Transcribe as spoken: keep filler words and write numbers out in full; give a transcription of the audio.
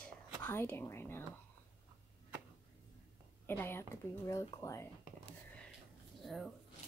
I'm hiding right now. And I have to be real quiet. So.